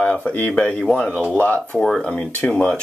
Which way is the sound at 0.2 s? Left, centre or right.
Left.